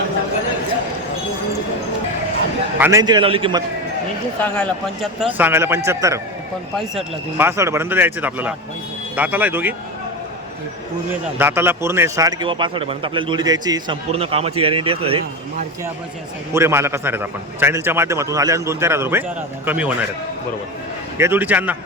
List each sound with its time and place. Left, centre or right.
2.7 s a man's voice: centre
4.4 s a man's voice: centre
5.2 s a man's voice: centre
11.3 s a man's voice: centre
16.6 s a man's voice: centre
21.2 s a man's voice: centre